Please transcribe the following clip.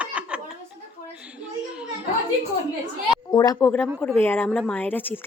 ওরা প্রোগ্রাম করবে আর আমরা মায়েরা চিৎকার।